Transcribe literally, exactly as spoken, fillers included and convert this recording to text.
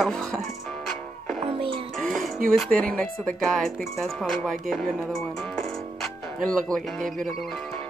One. Oh man. You were standing next to the guy. I think that's probably why I gave you another one. It looked like it gave you another one.